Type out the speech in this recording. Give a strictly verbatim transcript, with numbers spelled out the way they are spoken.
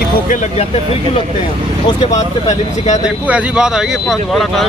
खोखे लग जाते हैं, फिर क्यों लगते हैं? उसके बाद से पहले भी शिकायत देखो, ऐसी बात आएगी, दोबारा।